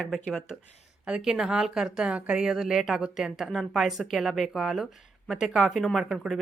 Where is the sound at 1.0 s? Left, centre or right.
Centre.